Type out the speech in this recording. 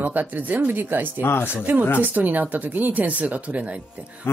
分かってる、全部理解している。でもテストになった時に点数が取れないって。